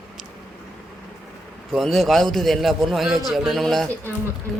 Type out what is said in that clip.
இப்போ வந்து காது குத்துது எல்லா பொருளும் வாங்கியாச்சு அப்படி நம்மள? ஆமாம்.